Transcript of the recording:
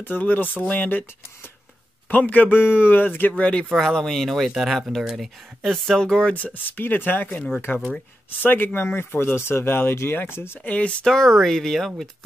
A little Salandit. Pumpkaboo, let's get ready for Halloween. Oh wait, that happened already. Accelgor's Speed Attack and Recovery. Psychic Memory for those Silvally GXs. A Staravia with